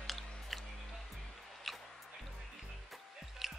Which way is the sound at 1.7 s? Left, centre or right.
Centre.